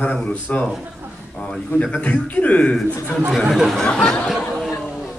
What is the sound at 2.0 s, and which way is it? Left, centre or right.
Speech, left.